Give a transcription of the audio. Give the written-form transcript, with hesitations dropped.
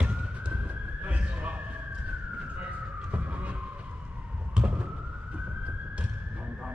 Nice shot.